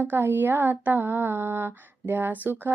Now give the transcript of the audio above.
काही आता, द्या सुखा.